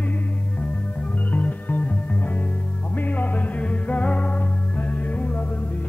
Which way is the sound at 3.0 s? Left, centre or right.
Left.